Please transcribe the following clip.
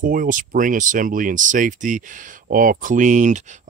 Coil spring assembly and safety, all cleaned.